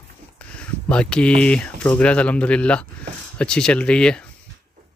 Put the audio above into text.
बाकी प्रोग्रेस अल्हम्दुलिल्लाह अच्छी चल रही है।